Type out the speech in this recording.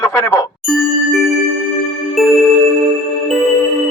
লুফে নেব।